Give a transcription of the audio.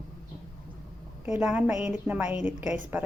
Kailangan mainit na mainit guys para